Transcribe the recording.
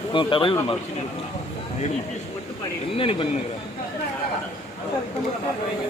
என்ன நீ பண்ணுங்கிற?